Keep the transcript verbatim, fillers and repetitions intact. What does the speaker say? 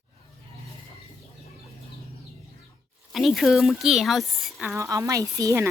อันนี้คือเมื่อกี้เขาเอาเอาไม้ซีหั่นนะ